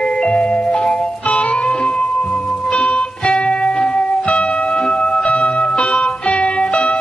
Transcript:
(no speech)